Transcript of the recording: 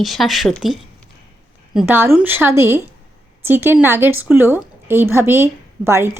শাশ্বতী। দারুণ স্বাদে চিকেন নাগেটসগুলো এইভাবে বাড়িতে।